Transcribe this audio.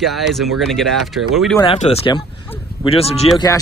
Guys, and we're gonna get after it. What are we doing after this, Kim? We doing some geocaching?